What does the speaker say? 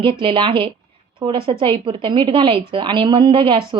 घेतलेलं आहे. थोडंसं चवीपुरतं मीठ घालायचं आणि मंद गॅसवर.